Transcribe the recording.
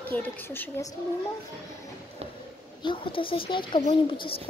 Ксюша, я снимаю. Мне охота заснять кого-нибудь из.